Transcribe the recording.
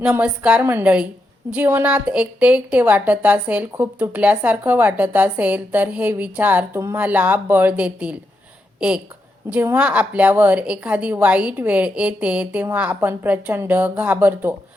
नमस्कार मंडळी, जीवनात एकटे एकटे वाटत असेल, खूप तुटल्यासारखं वाटत असेल तर हे विचार तुम्हाला बळ देतील. 1. जेव्हा आपल्यावर एखादी वाईट वेळ येते तेव्हा आपण प्रचंड घाबरतो.